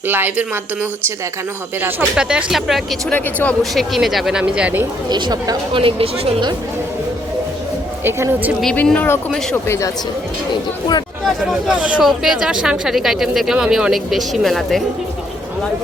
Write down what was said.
লাইভের মাধ্যমে হচ্ছে দেখানো হবে রাতে। শপটাতে আসলে আপনারা কিছু না কিছু অবশ্যই কিনে যাবেন, আমি জানি। এই শপটা অনেক বেশি সুন্দর। এখানে হচ্ছে বিভিন্ন রকমের শোপেজ আছে। এই যে পুরো শোপেজ আর সাংসারিক আইটেম দেখলাম আমি অনেক বেশি মেলাতে।